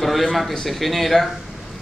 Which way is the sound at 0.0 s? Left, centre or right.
Centre.